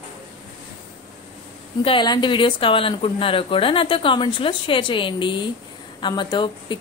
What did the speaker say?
ఇంకా ఎలాంటి వీడియోస్ కావాలనుకుంటున్నారో కూడా నాతో కామెంట్స్లో షేర్ చేయండి. అమ్మతో.